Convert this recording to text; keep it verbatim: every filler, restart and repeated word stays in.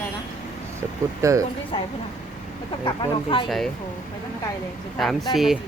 อะไรนะ สกูตเตอร์ คนที่ใส่พุ่นนะแล้วก็กลับมาหนองคายอีกโอ้โหไปตั้งไกลเลยสุดท้าย สามสี่